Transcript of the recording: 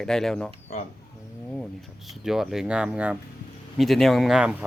ได้แล้วเนาะ ครับ โอ้ นี่ครับ สุดยอดเลย งามงาม มีแต่แนวงามๆ ครับ